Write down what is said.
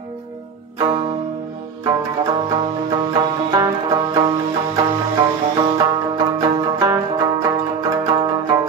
(no speech)